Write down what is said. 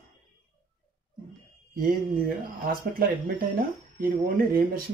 ఏ హాస్పిటల్లో అడ్మిట్ అయినా ఈయన ఓన్లీ రీయింబర్స్మెంట్.